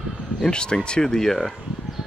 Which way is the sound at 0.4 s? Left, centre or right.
Left.